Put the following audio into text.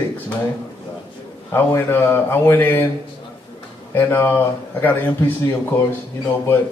Man. I went in and I got an MPC, of course, you know, but.